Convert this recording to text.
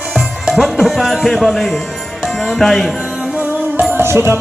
বন্ধু কাকে বলে? তাই সুদামা।